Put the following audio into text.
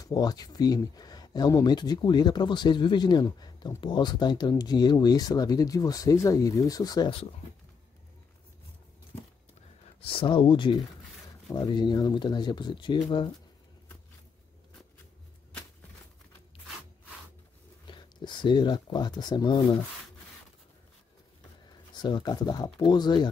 Forte, firme. É um momento de colheita para vocês, viu, virginiano? Então possa estar entrando dinheiro extra na vida de vocês aí, viu? E sucesso. Saúde. Olá, virginiano, muita energia positiva. Terceira, quarta semana. Saiu a carta da raposa e a